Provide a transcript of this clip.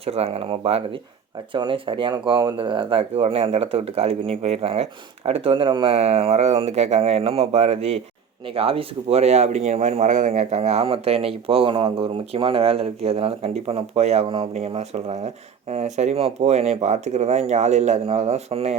வச்சிடுறாங்க நம்ம பாரதி. வச்ச உடனே சரியான கோவம் வந்துடுது லதாவுக்கு. உடனே அந்த இடத்த விட்டு காலி பண்ணி போயிடுறாங்க. அடுத்து வந்து நம்ம மரகதம் வந்து கேட்காங்க, என்னம்மா பாரதி இன்றைக்கி ஆஃபீஸுக்கு போகிறியா அப்படிங்கிற மாதிரி மரகதம் கேட்காங்க. ஆமாத்த இன்றைக்கி போகணும், அங்கே ஒரு முக்கியமான வேலை இருக்குது, அதனால கண்டிப்பாக நான் போய் ஆகணும் அப்படிங்கிற மாதிரி சொல்கிறாங்க. சரிம்மா போ, என்னை பார்த்துக்கிறதா இங்கே ஆள் இல்லை, அதனால தான் சொன்னேன்.